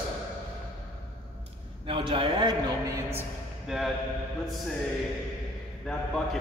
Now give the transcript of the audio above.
Now diagonal means that, let's say that bucket